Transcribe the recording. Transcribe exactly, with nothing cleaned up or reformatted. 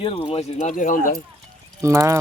না দিয়ে খাওয়া যায়। না।